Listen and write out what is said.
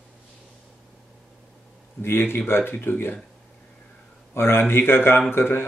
दिए की बाती तो ज्ञान। और आंधी का काम कर रहे हैं।